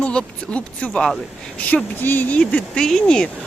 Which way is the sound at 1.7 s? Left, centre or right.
Left.